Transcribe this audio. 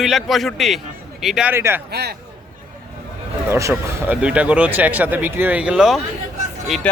2,65,000 এটা আর এটা। হ্যাঁ। দর্শক, দুইটা গরু হচ্ছে একসাথে বিক্রি হয়ে গেল। এটা।